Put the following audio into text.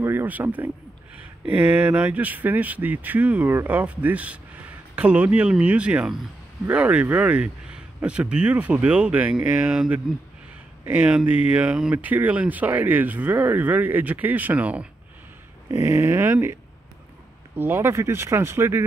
Or something. And I just finished the tour of this colonial museum. Very, very, it's a beautiful building, and the material inside is very, very educational. And a lot of it is translated.